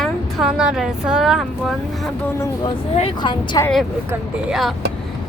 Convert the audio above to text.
터널에서 한번 해보는 것을 관찰해 볼 건데요.